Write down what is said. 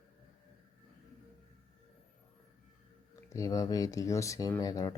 এভাবে এদিকেও সেম 11টা।